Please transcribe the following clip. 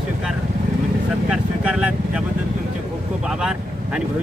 म्हणजे सत्कार स्वीकारला त्याबद्दल तुमचे खूप खूप आभार आणि.